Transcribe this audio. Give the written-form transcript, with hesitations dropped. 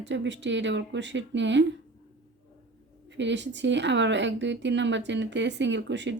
24টি double crochet নিয়ে ফিরে এসেছি। আবারও 1 2 3 নাম্বার চেনেতে সিঙ্গেল ক্রোশেট।